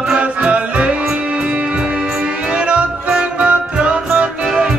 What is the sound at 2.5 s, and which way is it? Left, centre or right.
Music, right.